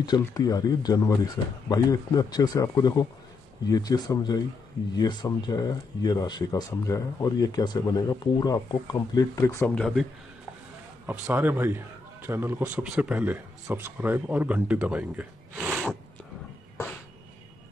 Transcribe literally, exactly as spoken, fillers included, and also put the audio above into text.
चलती आ रही है जनवरी से। भाई इतने अच्छे से आपको देखो ये चीज़ समझाई, ये समझाया, ये राशि का समझाया और ये कैसे बनेगा पूरा आपको कंप्लीट ट्रिक समझा दी। अब सारे भाई चैनल को सबसे पहले सब्सक्राइब और घंटी दबाएंगे।